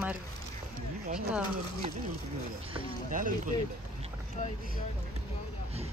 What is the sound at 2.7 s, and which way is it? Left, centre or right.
Speech, right.